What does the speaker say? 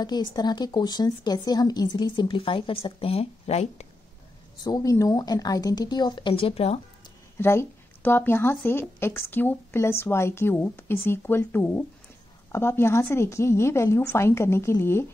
कि इस तरह के क्वेश्चंस कैसे हम इजीली सिंप्लीफाई कर सकते हैं, right. So we know an identity of algebra, right. तो आप यहाँ से x cube plus y cube is equal to, अब आप यहाँ से देखिए ये वैल्यू फाइंड करने के लिए।